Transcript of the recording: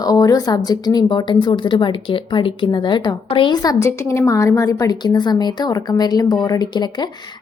ഓരോ സബ്ജക്റ്റിനും ഇമ്പോർട്ടൻസ് കൊടുത്തിട്ട് പഠിക്കുന്നത് കേട്ടോ. കുറേ സബ്ജക്റ്റ് ഇങ്ങനെ മാറി മാറി പഠിക്കുന്ന സമയത്ത് ഉറക്കം വരലും ബോറടിക്കലൊക്കെ.